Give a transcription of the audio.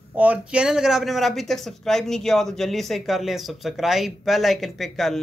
और चैनल अगर आपने हमारा अभी तक सब्सक्राइब नहीं किया हो तो जल्दी से कर लें subscribe, bell icon पे कर।